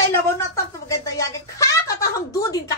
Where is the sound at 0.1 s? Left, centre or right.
Centre.